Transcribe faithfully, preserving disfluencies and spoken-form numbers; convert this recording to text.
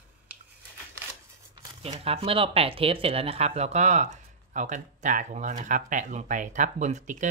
โอเคนะครับ เมื่อเราแปะเทปเสร็จแล้วนะครับ เราก็เอากระดาษของเรานะครับ แปะลงไปทับบนสติกเกอร์